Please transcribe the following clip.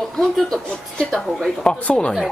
もうちょっとこうつけた方がいいかも。あ、そうなんや。